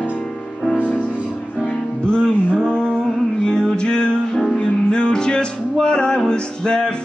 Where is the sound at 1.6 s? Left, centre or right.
Centre.